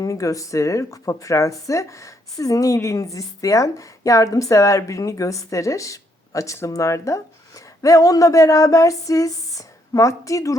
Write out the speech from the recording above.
Gösterir Kupa Prensi. Sizin iyiliğinizi isteyen, yardımsever birini gösterir açılımlarda. Ve onunla beraber siz maddi durum